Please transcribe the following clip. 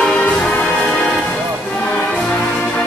(no speech)